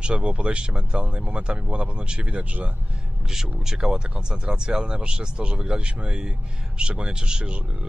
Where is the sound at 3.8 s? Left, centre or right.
Right.